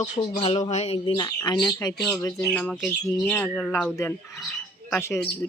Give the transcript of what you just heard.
খুব ভালো হয়, একদিন আয়না খাইতে হবে যে আমাকে ঝিঙে আর লাউ দেন। পাশে।